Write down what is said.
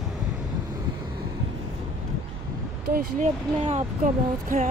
तो इसलिए अपने आप का बहुत ख्याल।